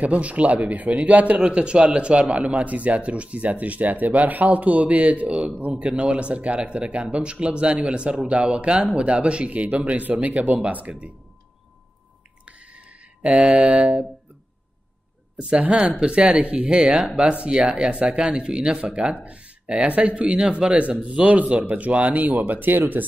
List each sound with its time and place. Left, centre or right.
0.0 s a man's voice: right
12.4 s a sound: right
15.3 s a man's voice: right